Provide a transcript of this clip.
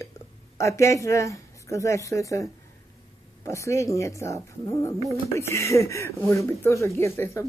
Опять же, сказать, что это последний этап, ну, может быть, тоже где-то это.